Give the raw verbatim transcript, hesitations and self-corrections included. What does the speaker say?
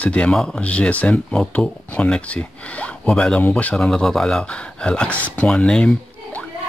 C D M A G S M auto connecté. وبعد مباشرة نضغط على ال access point name.